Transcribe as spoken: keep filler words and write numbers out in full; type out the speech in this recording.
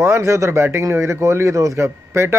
से उधर बैटिंग नहीं हुई तो कोहली तो उसका पेटा।